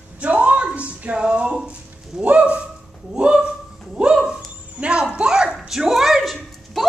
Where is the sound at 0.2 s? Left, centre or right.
Right.